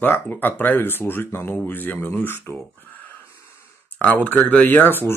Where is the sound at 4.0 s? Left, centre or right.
Left.